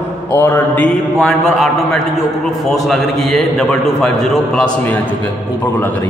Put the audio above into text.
और D point पर automatic जो ऊपर को फोर्स लग रही है ये 2250 प्लस में आ चुके हैं, ऊपर को लग रही।